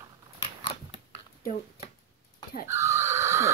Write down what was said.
Don't touch her.